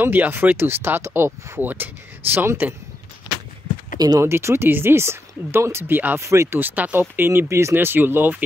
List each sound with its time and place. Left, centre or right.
0.0 s speech: right
4.2 s speech: right
6.2 s speech: right
6.6 s speech: right
7.7 s speech: right